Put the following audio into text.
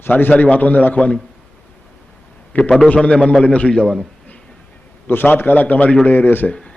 સારી સારી વાતોને રાખવાની કે પડોશણને મનમાં લઈને સૂઈ જવાનું? તો 7 કલાક તમારી જોડે એ રહેશે.